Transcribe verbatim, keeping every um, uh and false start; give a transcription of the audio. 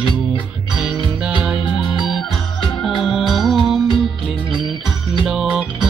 อยู่แห่งใด หอมกลิ่น ดอก